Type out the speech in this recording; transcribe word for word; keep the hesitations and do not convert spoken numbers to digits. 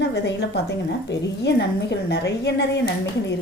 விதையில் பார்த்தீங்கன்னா பெரிய நன்மைகள், நிறைய நிறைய நன்மைகள்.